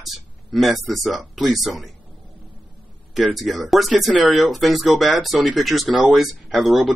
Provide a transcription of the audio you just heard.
mess this up. Please, Sony. Get it together. Worst case scenario, if things go bad, Sony Pictures can always have the Robo.